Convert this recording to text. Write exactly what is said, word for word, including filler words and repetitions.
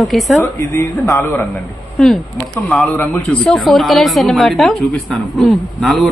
Okay sir. So ఇది ఇది నాలుగో రంగు అండి. మొత్తం నాలుగు రంగులు చూపించాను. నాలుగు four colours అన్నమాట. రంగులు మళ్ళీ మీకు చూపిస్తాను ఇప్పుడు. నాలుగో.